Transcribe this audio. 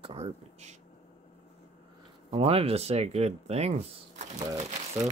Garbage. I wanted to say good things, but so